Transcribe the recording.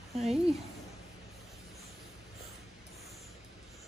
Ay.